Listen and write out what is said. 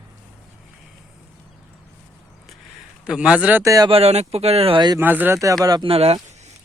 তো মাঝরাতে আবার অনেক প্রকারের হয়। মাঝরাতে আবার আপনারা